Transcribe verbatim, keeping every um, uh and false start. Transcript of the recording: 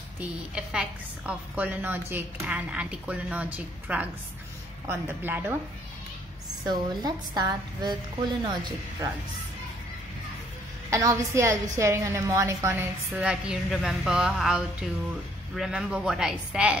The effects of cholinergic and anticholinergic drugs on the bladder. So let's start with cholinergic drugs. And obviously I'll be sharing a mnemonic on it so that you remember how to remember what I said.